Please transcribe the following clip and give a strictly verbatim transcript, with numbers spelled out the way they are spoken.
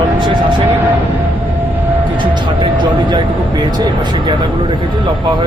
বিশেষ আসেনি, কিছু ছাটের জলই যাইটুকু পেয়েছে। এপাশে গ্যাদাগুলো রেখেছি, লফা হয়ে।